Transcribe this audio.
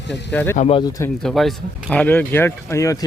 અત્યારે આ બાજુ થઈને જવાય છે. આ ગેટ અહીંયાથી.